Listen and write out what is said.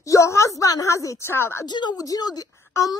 Your husband has a child. Do you know the